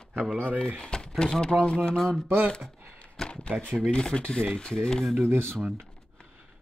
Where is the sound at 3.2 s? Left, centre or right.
Left.